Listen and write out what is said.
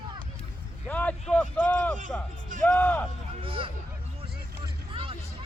Дядько Савка! Як?